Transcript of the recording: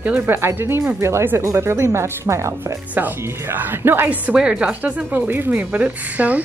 But I didn't even realize it literally matched my outfit, so. Yeah. No, I swear, Josh doesn't believe me, but it's so